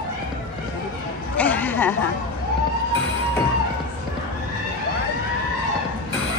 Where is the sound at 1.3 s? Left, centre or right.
Centre.